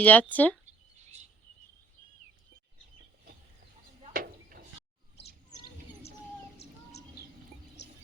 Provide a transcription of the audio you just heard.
যাচ্ছে।